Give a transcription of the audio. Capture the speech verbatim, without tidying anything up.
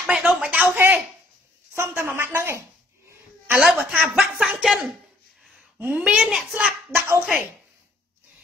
បេះដូងមិនដាក់ OK សុំតែមួយម៉ាត់ហ្នឹងឯង។ ឥឡូវបើថាវ៉ាក់សាំងចិនមានអ្នកស្លាប់ដាក់ OK។